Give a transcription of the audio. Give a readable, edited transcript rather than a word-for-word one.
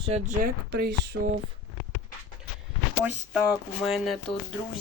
Ще Джек прийшов. Ось так в мене тут, друзі.